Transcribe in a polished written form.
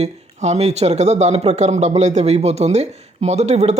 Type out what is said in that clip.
హామీ ఇచ్చారు కదా, దాని ప్రకారం డబ్బులు అయితే వేయబోతుంది. మొదటి విడత.